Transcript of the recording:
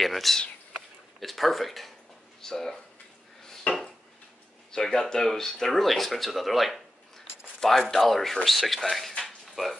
And it's perfect. So I got those. They're really expensive though. They're like $5 for a six pack. But